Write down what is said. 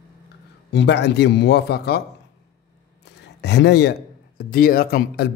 ومن بعد ندير موافقة. هنايا دير رقم.